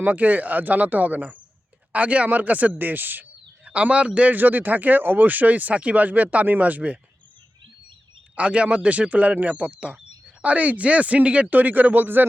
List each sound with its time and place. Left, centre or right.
0.0 s speech: right
3.6 s a man's voice: right
4.4 s speech: right
8.4 s speech: right